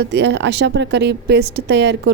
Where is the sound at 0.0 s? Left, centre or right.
Right.